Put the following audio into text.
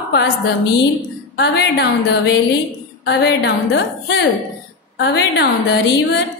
Past the mill, away down the valley, away down the hill, away down the river.